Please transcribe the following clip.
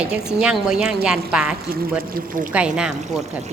จักสิยั่งบ่ยั่ง ย้านปลากินเบิดอยู่ ปลูกใกล้น้ำโพดค่ะ